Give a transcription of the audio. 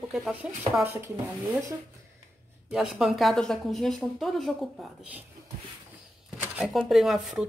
Porque tá sem espaço aqui minha mesa. E as bancadas da cozinha estão todas ocupadas. Aí comprei uma fruta.